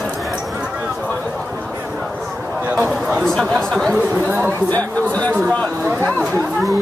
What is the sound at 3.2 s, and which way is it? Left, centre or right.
Speech, centre.